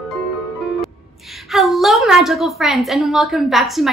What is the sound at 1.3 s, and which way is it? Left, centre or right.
A woman's voice, centre.